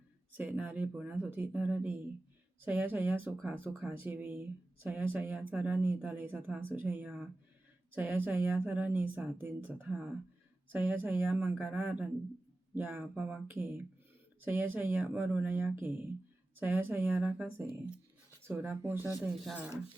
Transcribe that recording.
senārī puna suddhi naradī, jaya jaya sukhā sukhā jīvī, jaya jaya dharaṇītale sadā sujayā, jaya jaya dharaṇī santin sadā, jaya jaya maṅkararaññā bhavagge, jaya jaya varuṇayakkhe, jaya jaya rakkhase surabhujatejā.